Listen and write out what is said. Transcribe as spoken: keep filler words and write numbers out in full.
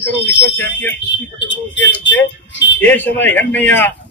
ವಿಶ್ವ ಚಾಂಪಿಯನ್ ಕುಸ್ತಿಪಟುಗಳು ಸೇರಿದಂತೆ ದೇಶದ ಹೆಮ್ಮೆಯ.